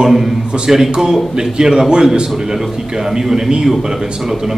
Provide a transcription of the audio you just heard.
Con José Aricó, la izquierda vuelve sobre la lógica amigo-enemigo para pensar la autonomía.